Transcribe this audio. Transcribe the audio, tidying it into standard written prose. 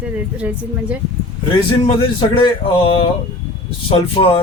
Resin म्हणजे? रेझिनमध्ये सगळे sulphur.